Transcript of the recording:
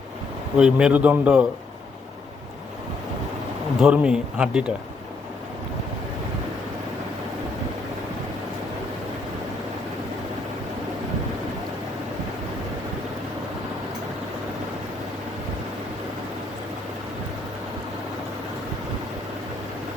ওই মেরুদণ্ড ধর্মী হাড্ডিটা।